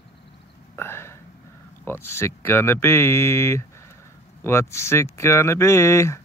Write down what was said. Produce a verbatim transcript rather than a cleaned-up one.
What's it gonna be? What's it gonna be?